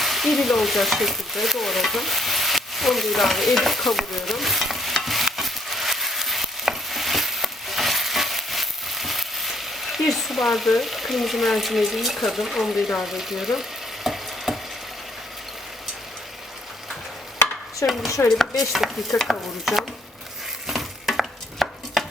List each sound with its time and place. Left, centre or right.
0.0 s stir: centre
17.8 s speech: left
18.3 s stir: centre
20.7 s stir: centre